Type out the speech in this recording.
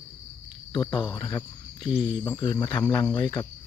ตัวต่อนะครับ ที่บังเอิญมาทำรังไว้กับ